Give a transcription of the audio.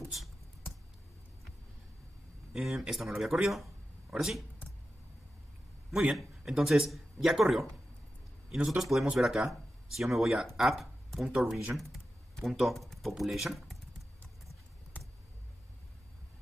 Esto no lo había corrido. Ahora sí. Muy bien. Entonces, ya corrió. Y nosotros podemos ver acá, si yo me voy a app.region.population.